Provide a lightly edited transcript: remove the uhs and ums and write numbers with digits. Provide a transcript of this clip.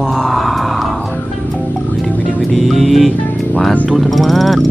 Wow. Widih, widih, widih. Mantul teman-teman.